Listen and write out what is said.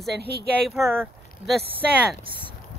And he gave her the sense.